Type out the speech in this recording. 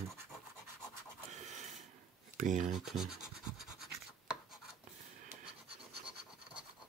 П'ята.